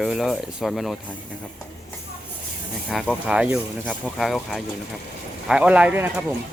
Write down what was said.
อเลยซอยมโนไทยนะครับ แม่ค้าก็ขายอยู่นะครับพ่อค้าก็ขายอยู่นะครับ ขายออนไลน์ด้วยนะครับผม